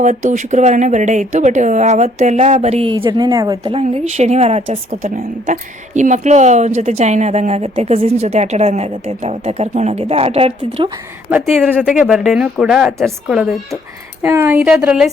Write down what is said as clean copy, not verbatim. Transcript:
ಅವತ್ತು ಶುಕ್ರವಾರನೇ ಬರ್ಡೇ ಇತ್ತು. ಬಟ್ ಅವತ್ತೆಲ್ಲ ಬರೀ ಜರ್ನಿನೇ ಆಗೋಯ್ತಲ್ಲ, ಹಾಗಾಗಿ ಶನಿವಾರ ಆಚರಿಸ್ಕೊತಾನೆ ಅಂತ. ಈ ಮಕ್ಕಳು ಅವನ ಜೊತೆ ಜಾಯಿನ್ ಆದಂಗೆ ಆಗುತ್ತೆ, ಕಸಿನ್ಸ್ ಜೊತೆ ಆಟ ಆಡೋಂಗೆ ಆಗುತ್ತೆ ಅಂತ ಅವತ್ತೆ ಕರ್ಕೊಂಡೋಗಿದ್ದೆ. ಆಟ ಆಡ್ತಿದ್ರು ಮತ್ತು ಇದ್ರ ಜೊತೆಗೆ ಬರ್ಡೇನೂ ಕೂಡ ಆಚರಿಸ್ಕೊಳ್ಳೋದಿತ್ತು. ಇರೋದ್ರಲ್ಲೇ.